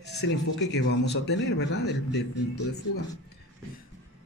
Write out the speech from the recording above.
Ese es el enfoque que vamos a tener, ¿verdad? Del punto de fuga.